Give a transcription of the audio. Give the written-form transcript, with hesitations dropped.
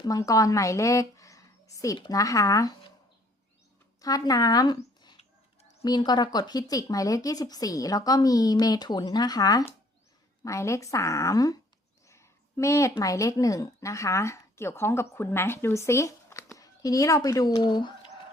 มังกรหมายเลข 10นะคะ ธาตุน้ำ มีนกรกฎพิจิกหมายเลข 24 แล้วก็มีเมถุนนะคะ หมายเลข 3 เมษหมายเลข 1นะคะ เกี่ยวข้องกับคุณไหมดูซิ ทีนี้เราไปดู